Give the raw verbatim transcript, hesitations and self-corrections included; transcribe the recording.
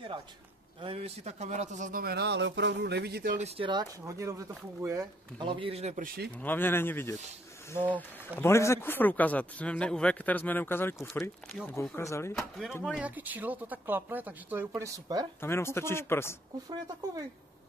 Stěrač. Já nevím, jestli ta kamera to zaznamená, ale opravdu neviditelný stěrač, hodně dobře to funguje, mm-hmm. Hlavně když neprší. Hlavně není vidět. No, a mohli by se kufr ukázat, jsme ne, u V K jsme neukázali kufry, nebo Jo, kufr. Ukázali? Tu je normálně nějaký čidlo, to tak klapne, takže to je úplně super. Tam jenom kufr strčíš prs. Kufr je takový.